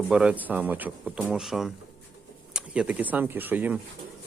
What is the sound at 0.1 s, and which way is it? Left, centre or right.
Speech, centre.